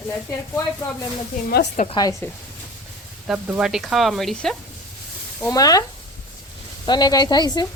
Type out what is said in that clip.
એટલે અત્યારે કોઈ પ્રોબ્લેમ નથી, મસ્ત ખાય છે, ધબધબાટી ખાવા મળી છે. ઓમાં તને કઈ થાય છે?